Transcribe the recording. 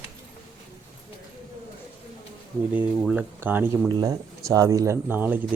வீடு உள்ளே காணிக்க முடியல, சாவி இல்லை. நாளைக்கு.